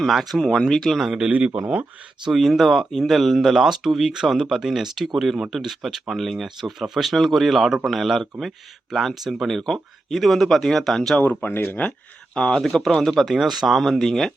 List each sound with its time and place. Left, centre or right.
0.0 s speech: centre
1.0 s a man's voice: centre
2.3 s speech: centre
11.4 s speech: left
11.9 s speech: centre
12.6 s speech: centre